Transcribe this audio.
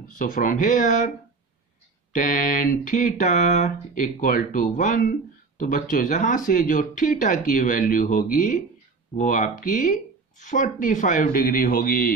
So from here tan theta equal to 1। तो बच्चों जहां से जो थीटा की वैल्यू होगी वो आपकी 45 डिग्री होगी।